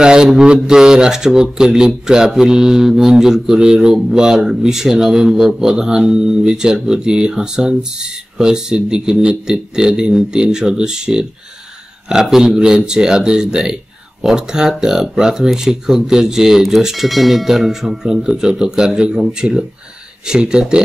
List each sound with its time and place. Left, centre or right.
0.0 s speech: centre